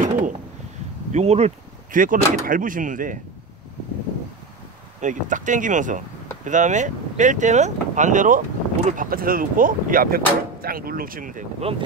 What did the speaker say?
요거를 뒤에 거를 이렇게 밟으시면 돼. 이렇게 딱 당기면서. 그 다음에 뺄 때는 반대로 볼을 바깥에다 놓고 이 앞에 거를 딱 눌러주시면 되고. 그럼.